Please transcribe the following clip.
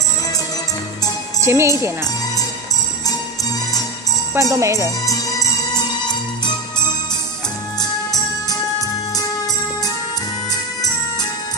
前面一点啊，不然都没人。